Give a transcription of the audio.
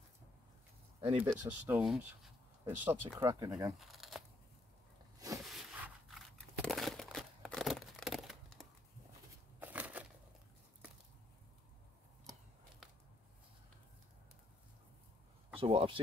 Any bits of stones, it stops it cracking again. So what I've seen.